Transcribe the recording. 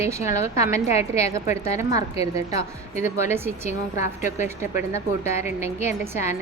നിർദ്ദേശങ്ങളൊക്കെ കമൻറ്റായിട്ട് രേഖപ്പെടുത്താനും മറക്കരുത് കേട്ടോ. ഇതുപോലെ സ്റ്റിച്ചിങ്ങും ക്രാഫ്റ്റൊക്കെ ഇഷ്ടപ്പെടുന്ന കൂട്ടുകാരുണ്ടെങ്കിൽ എന്റെ ചാനൽ.